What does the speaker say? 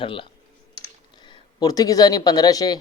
ठरला. पोर्तुगीजांनी 1500.